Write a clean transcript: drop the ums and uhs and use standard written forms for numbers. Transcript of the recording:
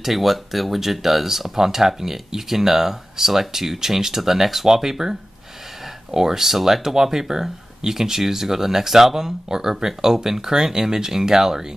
Take what the widget does upon tapping it. You can select to change to the next wallpaper or select a wallpaper. You can choose to go to the next album or open current image in gallery.